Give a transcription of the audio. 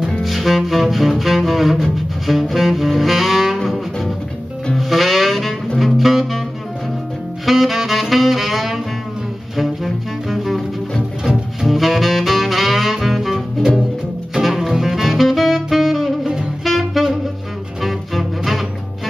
(no speech)